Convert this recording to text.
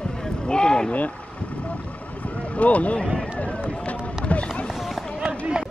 Another one, yeah. Oh no.